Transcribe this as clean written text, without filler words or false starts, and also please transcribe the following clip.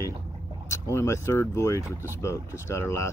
Only my third voyage with this boat. Just got her last.